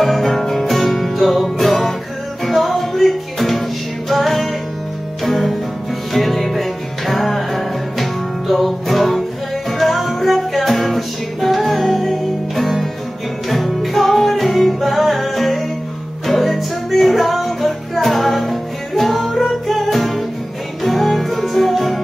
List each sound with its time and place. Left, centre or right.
0.0 s music: centre